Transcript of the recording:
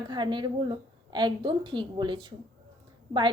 ঘাড় নেড়ে বলল, একদম ঠিক বলেছ। বাইরে।